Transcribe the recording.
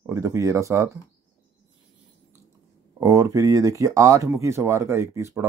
और ये देखो ये रहा साथ। और फिर ये देखिए 8 मुखी सवार का एक पीस पड़ा।